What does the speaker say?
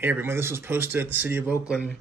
Hey everyone, this was posted at the City of Oakland.